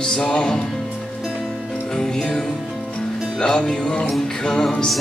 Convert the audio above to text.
All of you, love you all curves.